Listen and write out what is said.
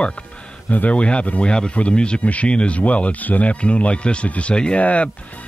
There we have it. We have it for the Music Machine as well. It's an afternoon like this that you say, yeah,